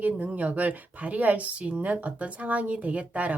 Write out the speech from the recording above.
능력을 발휘할 수 있는 어떤 상황이 되겠다라고.